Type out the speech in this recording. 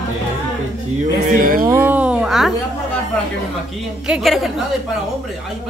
Qué chido. Oh, ah. Voy a pagar para que me maquillen. ¿Qué crees que? No, para hombre. Ay,